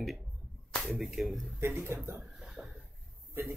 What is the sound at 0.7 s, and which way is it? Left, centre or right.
Speech, centre.